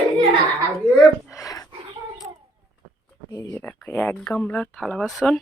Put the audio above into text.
এই যে দেখো এক গামলা থালা বাসন।